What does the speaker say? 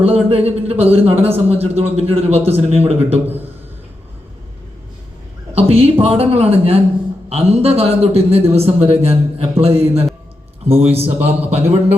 ഉള്ളത് കണ്ടു കഴിഞ്ഞാൽ പിന്നീട് ഒരു നടനെ സംബന്ധിച്ചിടത്തോളം പിന്നീട് ഒരു 10 സിനിമയും കൂടെ കിട്ടും. അപ്പൊ ഈ പാഠങ്ങളാണ് ഞാൻ അന്ധകാലം തൊട്ട് ഇന്നേ ദിവസം വരെ ഞാൻ അപ്ലൈ ചെയ്യുന്ന മൂവീസ്. അപ്പം അനുപേട്ടന്റെ.